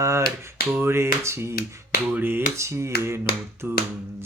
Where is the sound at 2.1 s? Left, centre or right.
Right.